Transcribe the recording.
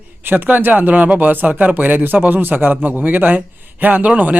शेतकऱ्यांच्या आंदोलनाबाबत सरकार पहिल्या दिवसापासून सकारात्मक भूमिकेत आहे. हे आंदोलन होण्या.